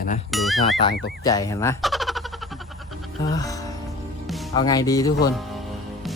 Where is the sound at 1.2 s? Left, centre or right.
Centre.